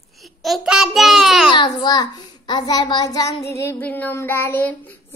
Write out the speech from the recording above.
Etədə. Yazıb Azərbaycan dili bir nömrəli.